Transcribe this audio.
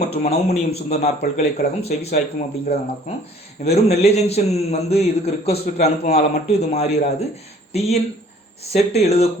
மற்றும் மனோன்மணியம் சுந்தரனார் பல்கலைக்கழகம் செவிசாய்க்கும் அப்படிங்கிறது நடக்கும். வெறும் நெல்லை ஜங்ஷன் வந்து இதுக்கு ரிக்வஸ்ட் லெட்டர் அனுப்புனால மட்டும் இது மாறிடாது. டிஎன் செட்டு எழுத.